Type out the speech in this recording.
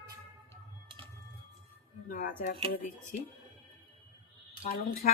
নাড়াচাড়া করে দিচ্ছি। পালং শাক।